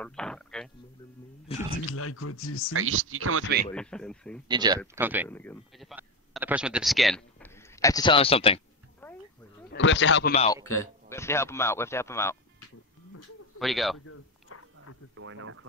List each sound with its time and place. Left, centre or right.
0.0 s speech: centre
1.5 s a man's voice: centre
1.9 s speech: left
2.7 s speech: right
3.7 s speech: centre
4.5 s speech: centre
5.3 s speech: centre
9.0 s a sound: centre
9.7 s a man's voice: left
10.3 s a man's voice: centre
10.6 s a man's voice: centre
13.6 s speech: centre
13.9 s a sound: left
15.1 s speech: right